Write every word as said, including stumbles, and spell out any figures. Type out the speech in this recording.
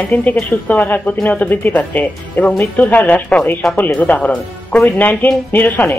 Nineteen থেকে সুস্থ হওয়ার হার প্রতিনিয়ত বৃদ্ধি পাচ্ছে এবং মৃত্যুর হার হ্রাস পাওয়া এই সাফল্যের উদাহরণ। কোভিড নাইন্টিন নিরসনে।